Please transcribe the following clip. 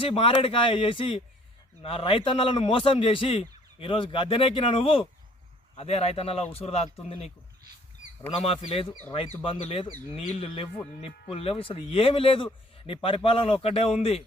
మారేడుకాయ చేసి నా రైతన్నలను మోసం చేసి ఈరోజు గద్దెనెక్కిన నువ్వు అదే రైతన్నల ఉసురు తాకుతుంది నీకు. రుణమాఫీ లేదు, రైతు బంధు లేదు, నీళ్లు లేవు, నిప్పులు లేవు, అసలు ఏమి లేదు. నీ పరిపాలన ఒక్కటే ఉంది.